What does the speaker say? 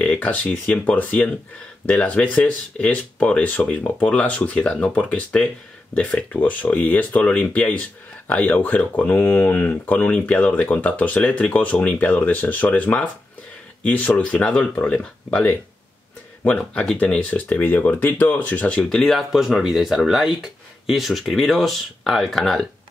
Casi 100% de las veces es por eso mismo, por la suciedad, no porque esté defectuoso. Y esto lo limpiáis ahí el agujero con un limpiador de contactos eléctricos o un limpiador de sensores MAF y solucionado el problema, ¿vale? Bueno, aquí tenéis este vídeo cortito. Si os ha sido de utilidad, pues no olvidéis dar un like y suscribiros al canal.